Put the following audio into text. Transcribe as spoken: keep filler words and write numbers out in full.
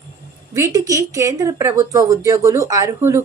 వీటికి కేంద్ర ప్రభుత్వ ఉద్యోగులు అర్హులు.